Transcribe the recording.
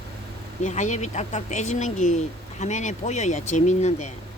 이 하엽이 딱딱 떼지는 게 화면에 보여야 재밌는데.